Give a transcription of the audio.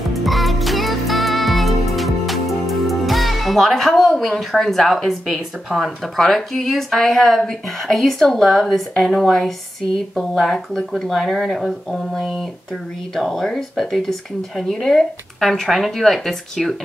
A lot of how a wing turns out is based upon the product you use. I used to love this NYC black liquid liner and it was only $3, but they discontinued it. I'm trying to do like this cute